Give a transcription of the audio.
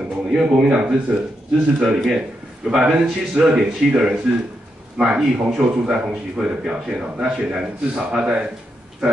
功的，因为国民党支持者里面有72.7%的人是满意洪秀柱在洪习会的表现哦。那显然至少他在。